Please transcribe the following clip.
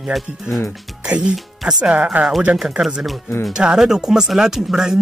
Yafi ka yi a wajen kankar zunubin, tare da kuma salatin Ibrahim.